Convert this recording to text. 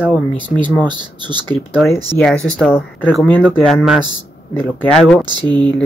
O mis mismos suscriptores. Ya, eso es todo. Recomiendo que vean más de lo que hago. Si les